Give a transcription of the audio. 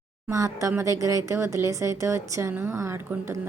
మా అత్తమ్మ దగ్గర అయితే వదిలేసి అయితే వచ్చాను, ఆడుకుంటుంది.